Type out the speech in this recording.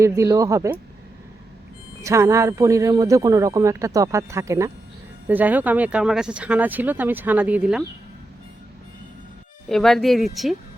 দিলেও হবে। ছানা আর পনিরের মধ্যে কোনো রকম একটা তফাৎ থাকে না। তো যাই হোক, আমার কাছে ছানা ছিল, তো আমি ছানা দিয়ে দিলাম। এবার দিয়ে দিচ্ছি।